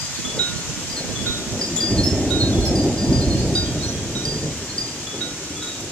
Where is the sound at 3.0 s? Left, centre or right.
Centre.